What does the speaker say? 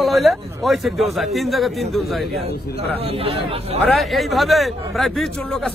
হইলে ওই সাইড দিয়েও যায়, তিন জায়গায় তিন জন যায়। ওরা এইভাবে প্রায় 20 জন লোক আছে।